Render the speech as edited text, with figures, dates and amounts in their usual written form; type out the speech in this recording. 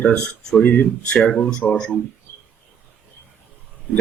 এটা ছড়িয়ে দিন, শেয়ার করুন সবার সঙ্গে।